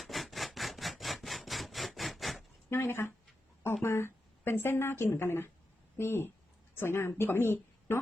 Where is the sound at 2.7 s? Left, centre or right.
Left.